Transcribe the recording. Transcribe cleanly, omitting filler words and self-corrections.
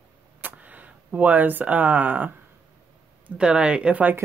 Was that if I